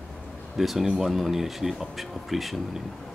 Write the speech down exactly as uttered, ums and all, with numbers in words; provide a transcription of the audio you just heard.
There's only one only actually op- operation only.